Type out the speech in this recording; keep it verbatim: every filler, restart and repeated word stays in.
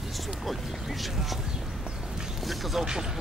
Сьогодні більше нічого. Як казав апостол.